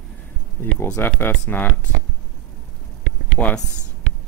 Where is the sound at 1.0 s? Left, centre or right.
Left.